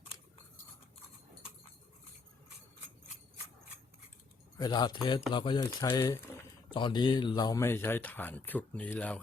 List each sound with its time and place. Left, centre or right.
4.5 s speech: centre